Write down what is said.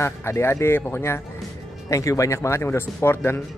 adik-adik, pokoknya thank you banyak banget yang udah support dan